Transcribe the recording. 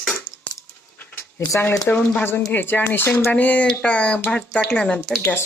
हे चांगले तळून भाजून घ्यायचे आणि शेंगदाणे टाकल्यानंतर गॅस.